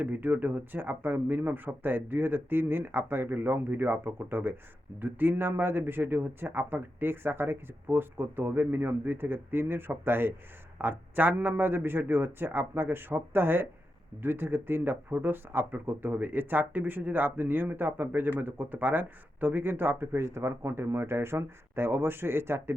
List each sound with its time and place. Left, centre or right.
0.0 s speech: right